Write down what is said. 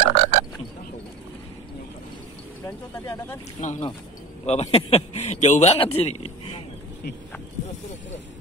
Ganco tadi ada kan? No, no. Bapak jauh banget sini. Terus, terus, terus.